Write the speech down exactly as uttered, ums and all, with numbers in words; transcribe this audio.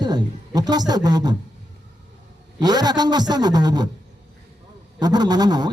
ఎట్లా వస్తుంది ధైర్యం? ఏ రకంగా వస్తుంది ధైర్యం? ఇప్పుడు మనము.